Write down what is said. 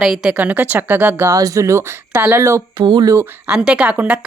అయితే కనుక చక్కగా గాజులు, తలలో పూలు, అంతేకాకుండా.